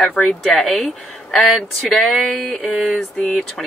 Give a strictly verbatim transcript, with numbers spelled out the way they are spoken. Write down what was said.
Every day. And today is the twenty.